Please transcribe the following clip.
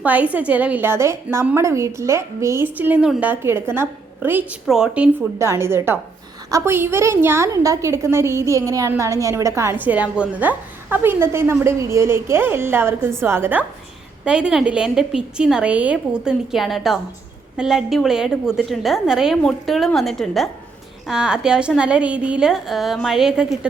പൈസ ചിലവില്ലാതെ നമ്മുടെ വീട്ടിലെ വേസ്റ്റിൽ നിന്ന് ഉണ്ടാക്കിയെടുക്കുന്ന റിച്ച് പ്രോട്ടീൻ ഫുഡാണിത് കേട്ടോ. അപ്പോൾ ഇവരെ ഞാൻ ഉണ്ടാക്കിയെടുക്കുന്ന രീതി എങ്ങനെയാണെന്നാണ് ഞാനിവിടെ കാണിച്ചു തരാൻ പോകുന്നത്. അപ്പോൾ ഇന്നത്തെ നമ്മുടെ വീഡിയോയിലേക്ക് എല്ലാവർക്കും സ്വാഗതം. അതായത് കണ്ടില്ലേ, എന്റെ പിച്ചി നിറയെ പൂത്ത് നിൽക്കുകയാണ് കേട്ടോ. നല്ല അടിപൊളിയായിട്ട് പൂത്തിട്ടുണ്ട്, നിറയെ മൊട്ടുകളും വന്നിട്ടുണ്ട്. അത്യാവശ്യം നല്ല രീതിയിൽ മഴയൊക്കെ കിട്ടുന്ന.